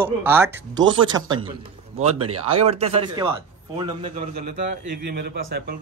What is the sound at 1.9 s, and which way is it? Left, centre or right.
Speech, right.